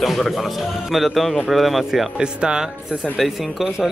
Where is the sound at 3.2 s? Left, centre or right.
Centre.